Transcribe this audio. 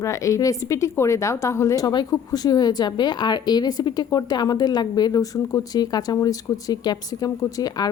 এই রেসিপিটি করে দাও, তাহলে সবাই খুব খুশি হয়ে যাবে। আর এই রেসিপিটি করতে আমাদের লাগবে রসুন কুচি, কাঁচামরিচ কুচি, ক্যাপসিকাম কুচি আর